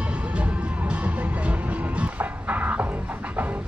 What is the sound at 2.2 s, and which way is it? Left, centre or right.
Music, right.